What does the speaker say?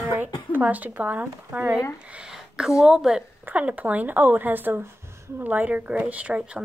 Alright, plastic bottom. Alright. Yeah. Cool, but kind of plain. Oh, it has the lighter gray stripes on.